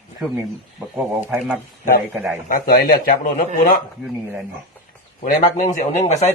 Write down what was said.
ชุดนี้ประกอบเอาไผมักตัวใดก็ได้ มักตัวใดเลือกจับโลดเนาะปูเนาะ อยู่นี่แหละนี่ ผู้ใดมักหนึ่งสิเอาหนึ่งไปใส่